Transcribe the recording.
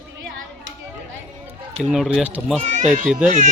ಇಲ್ಲಿ ನೋಡ್ರಿ, ಎಷ್ಟು ಮಸ್ತ್ ಐತಿ ಇದು.